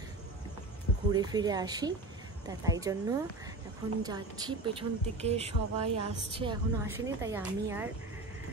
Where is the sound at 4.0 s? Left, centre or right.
Centre.